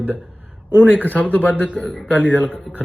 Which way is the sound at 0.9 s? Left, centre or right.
Left.